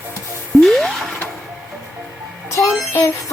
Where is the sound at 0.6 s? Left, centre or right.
Centre.